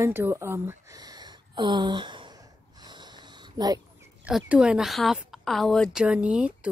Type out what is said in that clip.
To like a 2.5 hour journey to.